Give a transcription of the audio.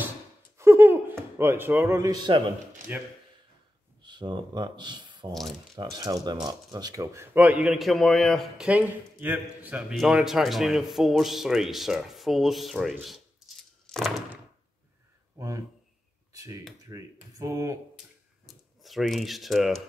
Right, so I lose 7. Yep. So that's fine. That's held them up. That's cool. Right, you're going to kill my king? Yep. So that'd be 9 attacks, 9. Leaving 4s, 3s, sir. 4s, 3s. 1, 2, 3, 4. 3s to